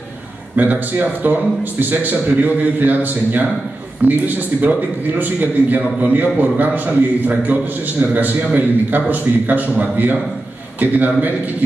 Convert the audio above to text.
Μεταξύ αυτών, στις 6 Απριλίου 2009, μίλησε στην πρώτη εκδήλωση για την γενοκτονία που οργάνωσαν οι Θρακιώτες σε συνεργασία με ελληνικά προσφυγικά σωματεία και την αρμένικη.